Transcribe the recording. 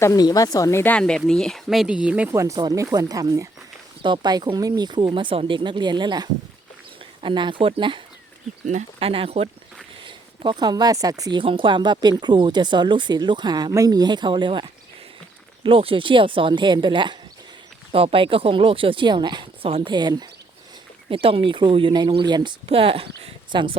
ตำหนิว่าสอนในด้านแบบนี้ ไม่ดีไม่ควรสอนไม่ควรทำเนี่ย ต่อไปคงไม่มีครูมาสอนเด็กนักเรียนแล้วล่ะ อนาคตนะ อนาคต เพราะคำว่าศักดิ์ศรีของความว่าเป็นครูจะสอนลูกศิษย์ลูกหาไม่มีให้เขาแล้วอะโลกโซเชียลสอนแทนไปแล้ว ต่อไปก็คงโลกโซเชียลนะสอนแทน ไม่ต้องมีครูอยู่ในโรงเรียนเพื่อสั่งสอน